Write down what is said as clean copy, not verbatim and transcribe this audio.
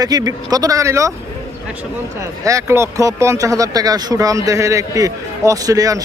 কি কত টাকা নিল? 150। 1,50,000 টাকা সুঠাম দেহের একটি অস্ট্রেলিয়ান।